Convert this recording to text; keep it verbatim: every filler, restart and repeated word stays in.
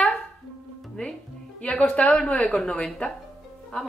¿Veis? Y ha costado nueve con noventa. Vamos.